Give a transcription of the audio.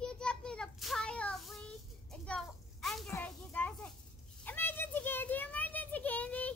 You jump in a pile of leaves and go under it, you guys say, emergency candy, emergency candy.